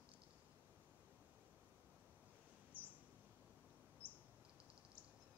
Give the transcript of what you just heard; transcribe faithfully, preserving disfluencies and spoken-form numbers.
(no speech)